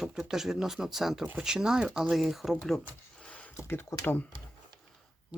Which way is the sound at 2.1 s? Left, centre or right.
Centre.